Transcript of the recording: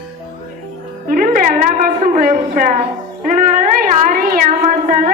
இருந்த எல்லா காசும் போயிருச்சா? இதனாலதான் யாரையும் ஏமாத்தாத.